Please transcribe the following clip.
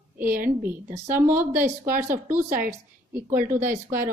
A and B. The sum of the squares of two sides equal to the square.